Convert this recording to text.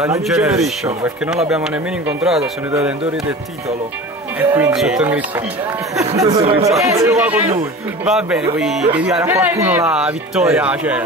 La New Generation, perché non l'abbiamo nemmeno incontrato, sono i detentori del titolo. E quindi sotto in grifo. Con noi. Va bene, vuoi dedicare a qualcuno la vittoria? Cioè.